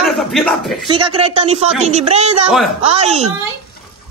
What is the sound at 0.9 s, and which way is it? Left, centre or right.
Speech, centre.